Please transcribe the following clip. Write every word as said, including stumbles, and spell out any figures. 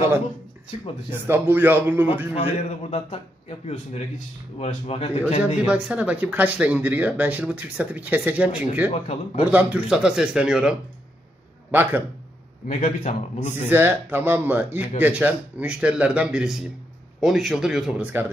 Falan. Çıkma dışarı. İstanbul yağmurlu mu değil mi diye. Bak, da buradan tak yapıyorsun direkt, hiç uğraşma. Bak, E, hocam bir baksana bakayım kaçla indiriyor. Ben şimdi bu TürkSat'ı bir keseceğim çünkü. Bakalım. Buradan TürkSat'a sesleniyorum. Bakın. Megabit ama. Unutmayın. Size tamam mı? İlk Megabit. geçen müşterilerden birisiyim. on üç yıldır YouTuber'ız kardeşim.